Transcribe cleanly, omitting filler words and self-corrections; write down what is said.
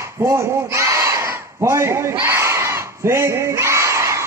4, 5, 6.